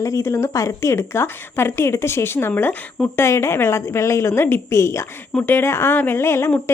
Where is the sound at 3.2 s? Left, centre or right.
Left.